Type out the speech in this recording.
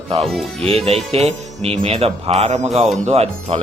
ఏదైతే నీ మీద భారముగా ఉందో అది.